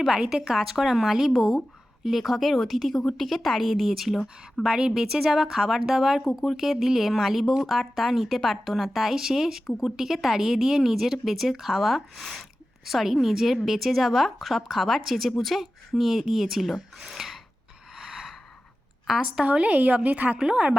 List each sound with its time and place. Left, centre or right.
0.1 s a woman's voice: centre
18.0 s gasp: centre
19.1 s a woman's voice: centre
19.5 s a woman's voice: right